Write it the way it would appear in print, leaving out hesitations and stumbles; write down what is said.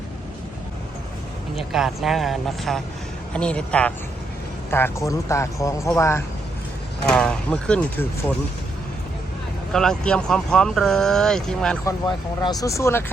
บรรยากาศหน้างานนะคะ อันนี้ได้ตากขนตากของเพราะว่า เมื่อขึ้นถือฝน กำลังเตรียมความพร้อมเลย ทีมงานคอนวอยของเราสู้ๆนะคะ